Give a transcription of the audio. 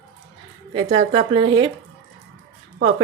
त्याचा अर्थ आपल्याला हे परफेक्ट.